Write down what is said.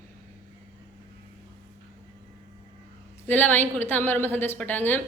இதெல்லாம் வாங்கி கொடுத்தா அம்மா ரொம்ப சந்தோஷப்பட்டாங்க.